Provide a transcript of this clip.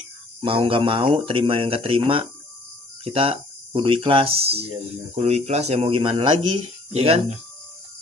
Mau nggak mau, terima yang nggak terima, kita kudu ikhlas. Iya, benar. Kudu ikhlas ya, mau gimana lagi, ya kan? Benar.